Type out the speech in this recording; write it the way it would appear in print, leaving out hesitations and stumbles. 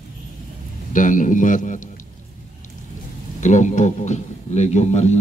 Dan umat kelompok Legio Maria.